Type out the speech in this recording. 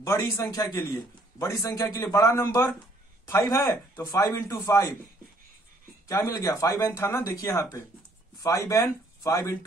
बड़ी संख्या के लिए, बड़ी संख्या के लिए बड़ा नंबर 5 है तो 5 इंटू 5 क्या मिल गया, 5n था ना, देखिए यहाँ पे 5n, 5 into.